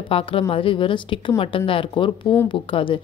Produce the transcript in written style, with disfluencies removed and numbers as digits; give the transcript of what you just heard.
பார்க்குற மாதிரி வெறும் ஸ்டிக்கு மட்டும்தான் இருக்கும், ஒரு பூவும் பூக்காது.